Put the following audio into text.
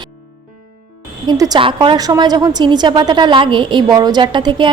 কিন্তু চা করার সময় যখন চিনি চা পাতাটা লাগে, এই বড় জারটা থেকে।